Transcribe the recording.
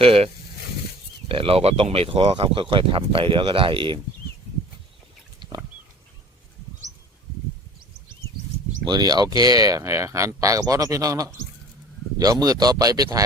แต่เราก็ต้องไม่ท้อครับ ค่อยๆทำไปเดี๋ยวก็ได้เอง มื้อนี้เอาแค่ให้อาหารปลากับพ่อเนาะพี่น้องเนาะ เดี๋ยวมื้อต่อไปไปถ่าย